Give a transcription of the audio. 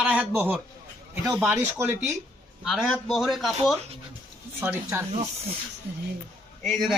2.5 হাত বহর, এটাও বারিশ কোয়ালিটি, 2.5 হাত বহরের কাপড়, সরি 4 পিস। এই যে।